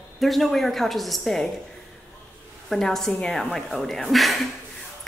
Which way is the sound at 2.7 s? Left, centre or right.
Centre.